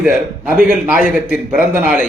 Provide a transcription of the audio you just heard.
நபிகள் நாயகத்தின் பிறந்த நாளை.